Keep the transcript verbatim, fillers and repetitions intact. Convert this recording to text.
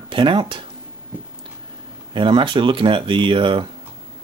Pinout. And I'm actually looking at the uh,